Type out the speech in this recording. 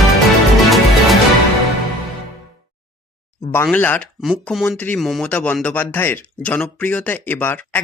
বাংলার মুখ্যমন্ত্রী মমতা বন্দ্যোপাধ্যায়ের জনপ্রিয়তা এবার।